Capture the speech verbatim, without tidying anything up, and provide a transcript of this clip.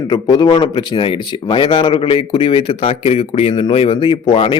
இன்று பொதுவான பிரச்சனை ஆகிடுச்சு. வயதானவர்களை குறிவைத்து தாக்கி இருக்கக்கூடிய இந்த நோய் வந்து இப்போ அனை.